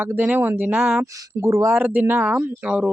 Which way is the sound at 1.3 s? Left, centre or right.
Right.